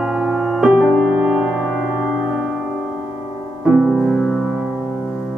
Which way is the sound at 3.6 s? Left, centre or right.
Centre.